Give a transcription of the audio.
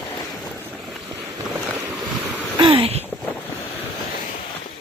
Ay.